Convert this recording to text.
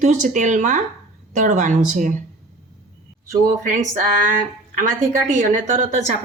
જ તેલમાં તળવાનું છે. જુઓ ફ્રેન્ડ્સ, આમાંથી કાઢી અને તરત જ.